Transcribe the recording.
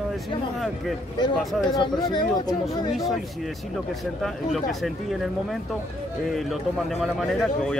No decís nada, que pasás desapercibido como sumiso, y si decís lo que sentí en el momento, lo toman de mala manera, que obviamente.